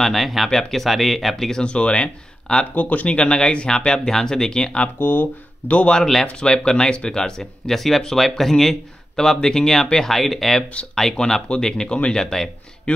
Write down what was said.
आना है। यहाँ पे आपके सारे एप्लीकेशन शो हो रहे हैं। आपको कुछ नहीं करना गाइस, यहाँ पे आप ध्यान से देखिए, आपको दो बार लेफ्ट स्वाइप करना है इस प्रकार से। जैसे ही आप स्वाइप करेंगे तब आप देखेंगे यहाँ पे hide apps icon आपको देखने को मिल जाता है। यू